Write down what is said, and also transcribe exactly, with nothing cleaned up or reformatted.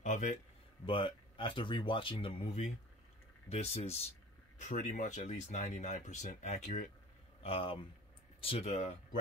of it, but after rewatching the movie, this is pretty much at least ninety-nine percent accurate um, to the